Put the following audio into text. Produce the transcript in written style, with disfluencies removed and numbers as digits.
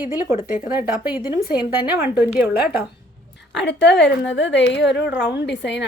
ഇതിൽ കൊടുത്തേക്കുന്നത് കേട്ടോ. അപ്പോൾ ഇതിനും സെയിം തന്നെ 120 ഉള്ളൂ കേട്ടോ. അടുത്ത വരുന്നത് ദേ ഈ ഒരു റൗണ്ട് ഡിസൈൻ.